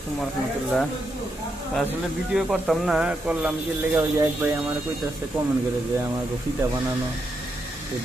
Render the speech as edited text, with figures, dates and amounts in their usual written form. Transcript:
রহমতুল্লাহ। আসলে ভিডিও করতাম না, করলাম কি লেগা ওই এক ভাই আমার কইতাছে কমেন্ট করে যে আমার ফিতা বানানো।